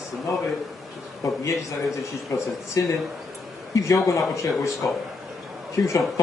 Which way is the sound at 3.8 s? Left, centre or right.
Left.